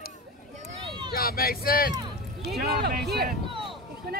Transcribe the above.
Good job, Mason. Good job, Mason. It's gonna